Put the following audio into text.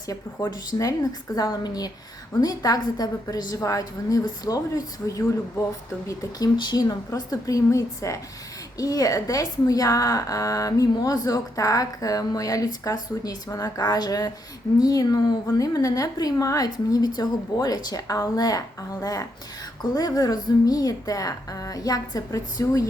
Я проходжу ченелінг, сказала мені: вони і так за тебе переживають, вони висловлюють свою любов тобі таким чином, просто прийми це. І десь мій мозок, так, моя людська сутність, вона каже: ні, ну вони мене не приймають, мені від цього боляче, але, коли ви розумієте, як це працює,